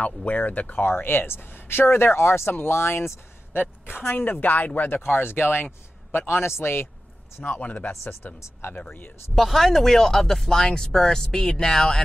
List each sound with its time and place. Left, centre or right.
0.0 s speech: left
0.8 s speech: left
3.8 s a woman's voice: left
4.9 s speech: left
6.1 s a man's voice: left
7.4 s a woman's voice: left
7.9 s a man's voice: left
9.3 s speech: centre